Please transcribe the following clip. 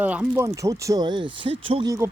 한번 좋죠. 세척이고.